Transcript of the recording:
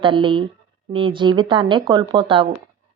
తల్లి, నీ జీవితాన్నే కోల్పోతావు.